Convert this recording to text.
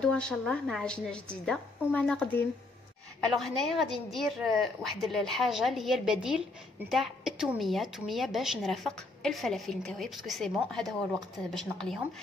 ان شاء الله مع عجينه جديدة ومعنا قديم. Alors هنايا غادي ندير واحد الحاجة اللي هي البديل نتاع التوميه، التوميه باش نرافق الفلافل نتاعي، parce que c'est bon، هذا هو الوقت باش نقليهم.